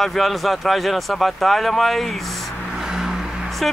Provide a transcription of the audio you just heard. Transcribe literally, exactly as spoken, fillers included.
Nove anos atrás nessa batalha, mas sempre.